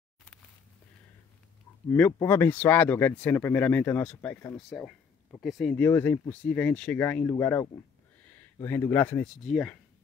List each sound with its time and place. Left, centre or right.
1.9 s speech: centre